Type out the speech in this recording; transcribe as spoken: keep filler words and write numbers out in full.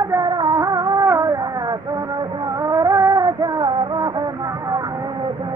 لكم سورة الرحمن.